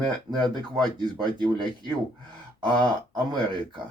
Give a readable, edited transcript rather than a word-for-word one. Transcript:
Не неадекватність братів ляхів, а Америка.